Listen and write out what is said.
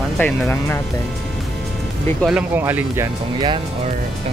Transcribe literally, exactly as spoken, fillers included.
Antayin na lang natin. Hindi ko alam kung alin dyan, kung yan or itong.